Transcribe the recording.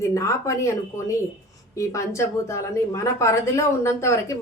ఇది నా పని అనుకొని ఈ పంచభూతాలని మన పరిధిలో ఉన్నంత వరకు.